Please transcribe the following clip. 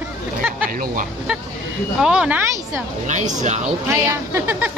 係路啊。 Oh, nice. Nice 啊，OK 啊。係啊。